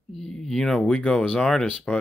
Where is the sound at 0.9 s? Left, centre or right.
Left.